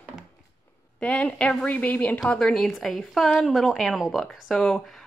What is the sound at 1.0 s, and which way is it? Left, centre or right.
A woman's voice, centre.